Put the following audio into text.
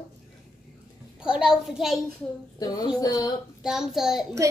Put notifications. Thumbs up. Thumbs up.